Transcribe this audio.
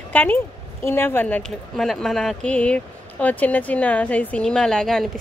కానీ ఇనఫ్ అన్నట్లు మనకి ఓ చిన్న చిన్న సైజ్ సినిమా లాగా అనిపిస్తుంది.